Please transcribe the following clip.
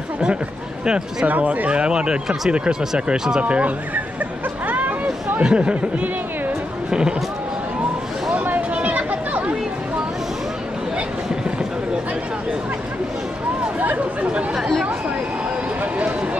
Yeah, just having a walk. Yeah, I wanted to come see the Christmas decorations up here. Ah, it's so leading you. Oh my god. That looks like.